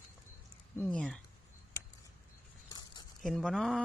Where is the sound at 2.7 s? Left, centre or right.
Centre.